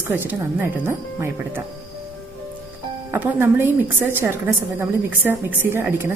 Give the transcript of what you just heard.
വെച്ചിട്ട് നന്നായിട്ടൊന്ന് മയപ്പെടുത്താം. അപ്പോൾ നമ്മൾ ഈ മിക്സ് ചേർക്കുന്ന സമയത്ത് നമ്മൾ മിക്സിയിൽ അടിക്കുന്ന